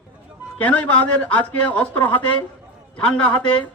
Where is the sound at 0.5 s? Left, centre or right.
Left.